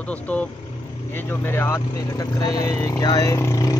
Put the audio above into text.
दोस्तों ये जो मेरे हाथ में लटक रहे हैं ये क्या है?